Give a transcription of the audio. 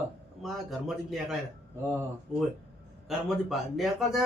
મારા ઘરમાંથી નીકળ્યા. ઓય, ઘરમાંથી નીકળતા.